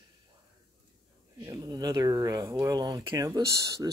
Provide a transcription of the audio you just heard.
And another oil on canvas.